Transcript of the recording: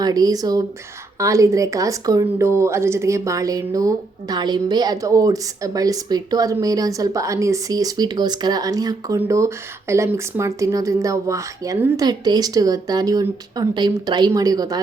ಮಾಡಿ. ಸೊ ಹಾಲಿದ್ರೆ ಕಾಸ್ಕೊಂಡು ಅದ್ರ ಜೊತೆಗೆ ಬಾಳೆಹಣ್ಣು, ದಾಳಿಂಬೆ ಅಥವಾ ಓಟ್ಸ್ ಬಳಸಿಬಿಟ್ಟು ಅದ್ರ ಮೇಲೆ ಒಂದು ಸ್ವಲ್ಪ ಹನಿ ಸ್ವೀಟ್ಗೋಸ್ಕರ ಹನಿ ಹಾಕ್ಕೊಂಡು ಎಲ್ಲ ಮಿಕ್ಸ್ ಮಾಡಿ ತಿನ್ನೋದ್ರಿಂದ ವಾಹ್, ಎಂಥ ಟೇಸ್ಟ್ ಗೊತ್ತಾ? ನೀವು ಒಂದು ಟೈಮ್ ಟ್ರೈ ಮಾಡಿ ಗೊತ್ತಾ.